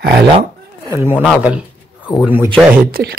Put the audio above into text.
على المناضل والمجاهد.